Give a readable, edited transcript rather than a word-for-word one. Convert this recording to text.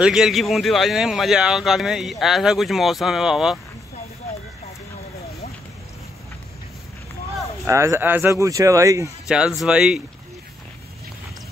हल्की हल्की बूंदी बाजी नहीं, मजा आएगा काफी में। ऐसा कुछ मौसम है बाबा, ऐसा कुछ है भाई। चार्ल्स भाई।